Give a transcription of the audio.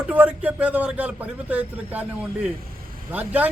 వరకే పేద వర్గాలు పరిమిత అవుతుంది కానివ్వండి, రాజ్యాంగ.